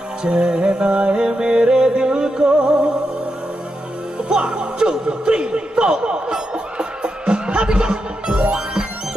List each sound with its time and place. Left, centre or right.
0.2 s music: right
4.2 s music: right